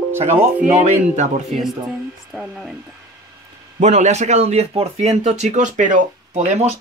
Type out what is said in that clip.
Se acabó 100, 90%. Este está al 90. Bueno, le ha sacado un 10%, chicos, pero podemos